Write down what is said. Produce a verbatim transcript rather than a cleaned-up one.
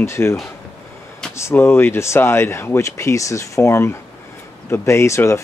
To slowly decide which pieces form the base or the